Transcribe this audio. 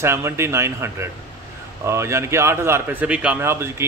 7900, यानी कि 8,000 रुपये से भी कम है। आप यकीन।